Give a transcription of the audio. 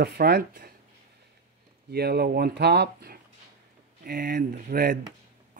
The front, yellow on top and red.